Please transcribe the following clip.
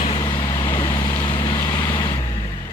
(no speech)